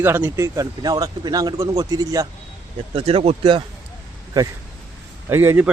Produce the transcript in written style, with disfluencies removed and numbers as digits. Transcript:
കടന്നിട്ട് പിന്നെ അവിടെ പിന്നെ അങ്ങോട്ടേക്കൊന്നും കൊത്തിയിട്ടില്ല. എത്ര ചില കൊത്തുക. അത് കഴിഞ്ഞ്.